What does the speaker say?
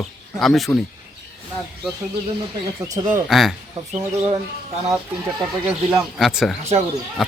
আমি শুনি। না, দর্শকদের জন্য প্যাকেজ হচ্ছে তো। হ্যাঁ। সবসময় তো ধরেন টানা 3-4টা প্যাকেজ দিলাম। আচ্ছা। আশা করি।